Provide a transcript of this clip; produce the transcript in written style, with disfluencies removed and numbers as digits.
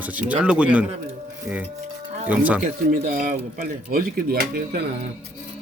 그래서 지금 자르고 있는 예, 영상. 먹겠습니다 하고 빨리. 어저께도 약속했잖아.